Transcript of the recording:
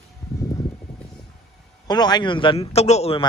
Hôm nọ anh hướng dẫn tốc độ rồi mà.